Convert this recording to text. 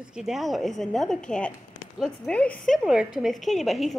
Skedaddle is another cat. Looks very similar to Miss Kitty, but he's a